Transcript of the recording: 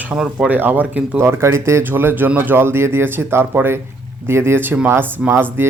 কষানোর পরে আবার কিন্তু তরকারিতে ঝোলের জন্য জল দিয়ে দিয়েছি। তারপরে দিয়ে দিয়েছি মাছ। মাছ দিয়ে।